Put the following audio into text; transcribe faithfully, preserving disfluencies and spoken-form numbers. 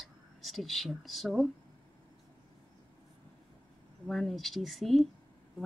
stitch here. So one H D C,